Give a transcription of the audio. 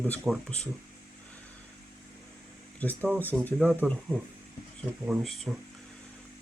Без корпусу. Кристал, вентилятор, ну, все повністю.